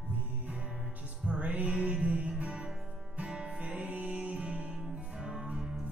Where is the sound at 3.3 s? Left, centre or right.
Right.